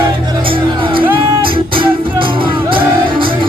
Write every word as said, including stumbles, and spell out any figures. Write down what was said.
జై.